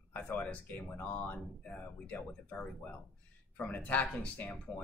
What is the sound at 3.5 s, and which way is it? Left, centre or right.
Speech, left.